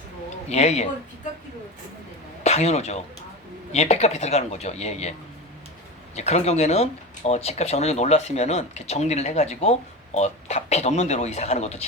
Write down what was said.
예. 그걸 빚 갚기로 보면 되나요? 당연하죠. 예, 빚값이 들어가는 거죠. 예. 이제 그런 경우에는 집값이 어느 정도 올랐으면은 이렇게 정리를 해가지고 다 빚 없는 대로 이사 가는 것도.